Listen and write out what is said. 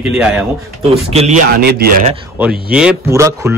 के लिए आया हूँ तो उसके लिए आने दिया है। और ये पूरा खुला।